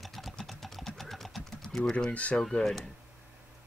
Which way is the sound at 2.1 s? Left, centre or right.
Left.